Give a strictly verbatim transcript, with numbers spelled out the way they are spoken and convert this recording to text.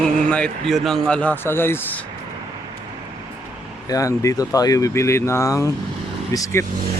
Night view ng Al Hasa, guys. Yan, dito tayo bibili ng biscuit.